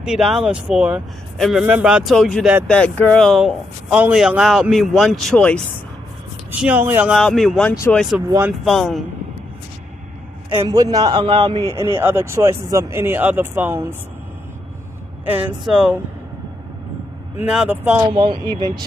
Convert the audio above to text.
$50 for. And remember, I told you that that girl only allowed me one choice. She only allowed me one choice of one phone and would not allow me any other choices of any other phones. And so now the phone won't even